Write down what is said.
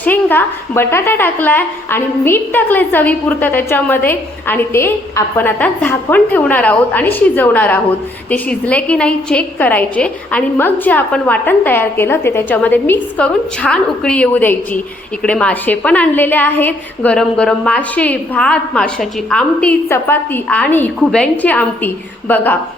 शेंगा, बटाटा टाकलाय आणि मीठ टाकलंय चवीपुरतं त्याच्यामध्ये. आणि ते आपण आता झाकण ठेवणार आहोत आणि शिजवणार आहोत. ते शिजले की नाही चेक करायचे आणि मग जे आपण वाटण तयार केलं ते त्याच्यामध्ये मिक्स करून छान उकळी येऊ द्यायची. इकडे मासे पण आणलेले आहेत. गरम गरम मासे, भात, माशाची आमटी, चपाती आणि खुब्यांची आमटी बघा.